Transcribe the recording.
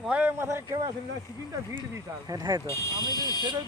ভয়ে মাথায় কেউ আসেনি না, সিকিমটা ভিড় বিশাল। সেটাই তো। আমি তো সেটা।